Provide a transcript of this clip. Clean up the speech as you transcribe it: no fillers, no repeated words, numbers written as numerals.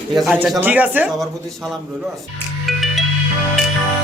আচ্ছা, ঠিক আছে। সবার প্রতি সালাম রইল।